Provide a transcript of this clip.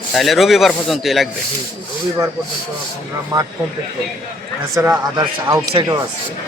তাহলে রবিবার পর্যন্তই লাগবে? জি, রবিবার পর্যন্ত আমরা মাঠ কমপ্লিট করবো। এছাড়া আদার্স আউটসাইডও আছে।